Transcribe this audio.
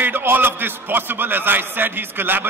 Made all of this possible. As I said, he's collaborated.